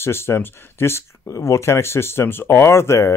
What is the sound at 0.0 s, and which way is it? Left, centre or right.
Speech, left.